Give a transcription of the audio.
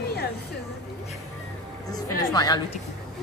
Just finished my aloo tikki.